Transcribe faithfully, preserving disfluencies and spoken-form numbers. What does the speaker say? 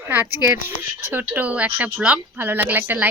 আজকের ছোট্ট একটা ব্লগ ভালো লাগলে একটা লাইক।